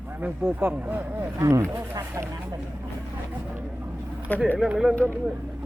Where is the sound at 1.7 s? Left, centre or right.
Right.